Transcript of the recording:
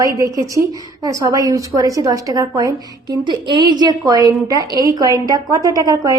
দেখেছি, সবাই ইউজ করেছে 10 টাকার কয়েন। কিন্তু এই যে কয়েনটা, এই কয়েনটা কত টাকার কয়েন?